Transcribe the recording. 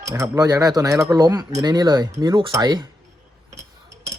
นะครับ เราอยากได้ตัวไหนเราก็ล้มอยู่ในนี้เลย มีลูกใส